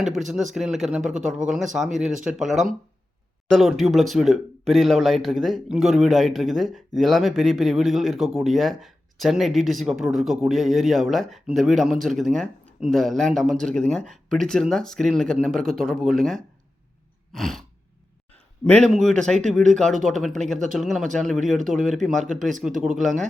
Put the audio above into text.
பிடிச்சிருந்தா ஸ்க்ரீனில் இருக்கிற நம்பருக்கு தொடர்பு கொள்ளுங்க. சாமி ரியல் எஸ்டேட், பல்லடம். அதில் ஒரு டியூப்ளக்ஸ் வீடு பெரிய லெவல் ஆகிட்டு இருக்குது. இங்கே ஒரு வீடு ஆகிட்டு இருக்குது. இது எல்லாமே பெரிய பெரிய வீடுகள் இருக்கக்கூடிய, சென்னை டிடிசிபி அப்ரூவ்டு இருக்கக்கூடிய ஏரியாவில் இந்த வீடு அமைஞ்சிருக்குதுங்க. இந்த லேண்ட் அமைஞ்சிருக்குதுங்க. பிடிச்சிருந்தா ஸ்க்ரீனில் இருக்கிற நம்பருக்கு தொடர்பு கொள்ளுங்க. மேலும் உங்கள் வீட்டை சைட்டு, வீடு, காடு, தோட்டம் விற்பனைக்கிறதா சொல்லுங்கள். நம்ம சேனல் வீடியோ எடுத்து ஒளிபரப்பி மார்க்கெட் ப்ரைஸ்க்கு விற்று கொடுக்கலாங்க.